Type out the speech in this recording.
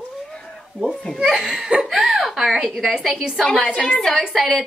We'll think about it. All right, you guys, thank you so much. I'm so excited.